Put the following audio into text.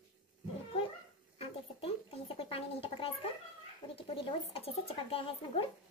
बिल्कुल आप देख सकते हैं कहीं से कोई पानी नहीं टपक रहा है इसका, पूरी की पूरी लोच अच्छे से चिपक गया है इसमें गुड़।